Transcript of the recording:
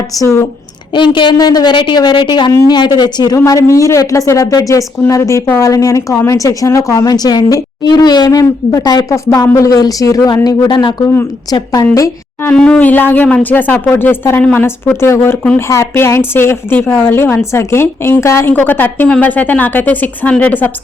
ఇంకేందో వెరైటీగా వెరైటీగా అన్నీ అయితే తెచ్చిర్రు. మరి మీరు ఎట్లా సెలబ్రేట్ చేసుకున్నారు దీపావళిని అని కామెంట్ సెక్షన్లో కామెంట్ చేయండి. మీరు ఏమేం టైప్ ఆఫ్ బాంబులు వేల్చిర్రు అన్నీ కూడా నాకు చెప్పండి. నన్ను ఇలాగే మంచిగా సపోర్ట్ చేస్తారని మనస్ఫూర్తిగా కోరుకుంటూ happy and safe Deepavali once again. ఇంకా ఇంకొక 30 మెంబర్స్ అయితే నాకైతే 600.